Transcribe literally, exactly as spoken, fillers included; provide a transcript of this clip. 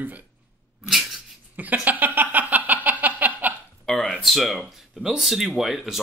Move it. All right, so the Mill City White is